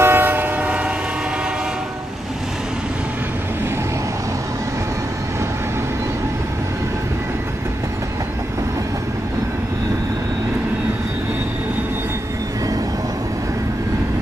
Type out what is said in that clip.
(no speech)